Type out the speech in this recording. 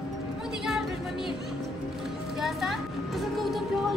Unde e Albert, mămie? De asta? Hai să căutăm pe.